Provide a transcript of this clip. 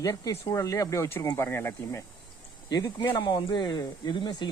இயற்கை சூழல்லே அப்படியே வச்சிருக்கோம் பாருங்க எல்லாத்தையுமே. எதுக்குமே நம்ம வந்து எதுவுமே செய்யல.